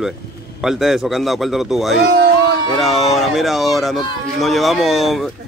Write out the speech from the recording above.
Parte de eso, que han dado, parte lo tuvo ahí. Mira ahora, nos llevamos.